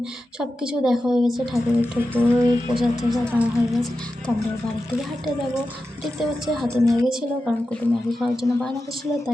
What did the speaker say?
সব কিছু দেখা হয়ে গেছে, ঠাকুরের ঠাকুর প্রসাদ টসাদ আনা হয়ে গেছে। তো আমরা বাড়ির থেকে হাঁটতে যাবো। দেখতে পাচ্ছি হাতে ম্যাগি ছিল, কারণ কুটু ম্যাগি খাওয়ার জন্য বায়না করছিলো, তাই।